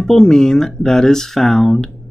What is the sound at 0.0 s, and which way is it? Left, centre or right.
Speech, centre.